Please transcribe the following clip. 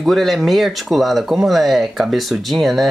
Figura ela é meio articulada, como ela é cabeçudinha, né?